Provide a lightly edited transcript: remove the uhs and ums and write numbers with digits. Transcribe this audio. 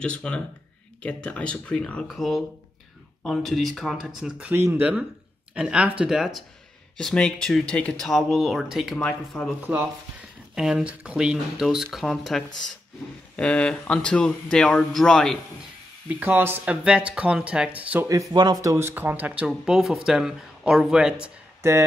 Just want to get the isoprene alcohol onto these contacts and clean them. And after that, just make to take a towel or take a microfiber cloth and clean those contacts until they are dry. Because a wet contact, so if one of those contacts or both of them are wet, the